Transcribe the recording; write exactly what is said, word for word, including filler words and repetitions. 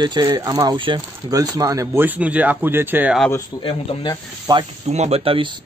જે છે આમાં આવશે ગર્લ્સમાં, અને બોયઝનું જે આખું જે છે આ વસ્તુ એ હું તમને પાર્ટ ટુમાં બતાવીશ.